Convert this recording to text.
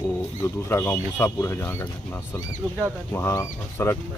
वो जो दूसरा गांव मूसापुर है जहां का घटनास्थल है, वहां सड़क